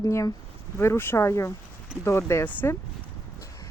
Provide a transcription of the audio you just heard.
Вирушаю до Одеси.